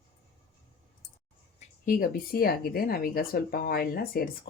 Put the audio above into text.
ಈಗ ಬಿಸಿಯಾಗಿದೆ. ನಾವೀಗ ಸ್ವಲ್ಪ ಆಯಿಲ್ನ ಸೇರಿಸ್ಕೊಳ್ಳೋಣ.